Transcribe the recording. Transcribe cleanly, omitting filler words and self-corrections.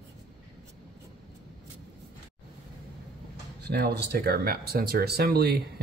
So now we'll just take our map sensor assembly